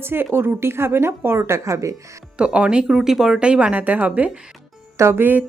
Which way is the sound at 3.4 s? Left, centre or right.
Right.